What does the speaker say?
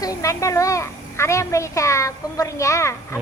Mental அரையம்பை கும்பிட்றீங்க.